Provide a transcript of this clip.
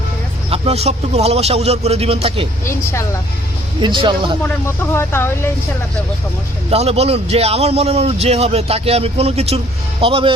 আপনার সবটুকু ভালোবাসা উজাড় করে দিবেন তাকে? ইনশাল্লাহ। ইনশাল্লাহ। মনের মতো হয় তাহলে ইনশাল্লাহ দেবো, সমস্যা নেই। তাহলে বলুন যে আমার মনের মানুষ যে হবে তাকে আমি কোনো কিছুর অভাবে।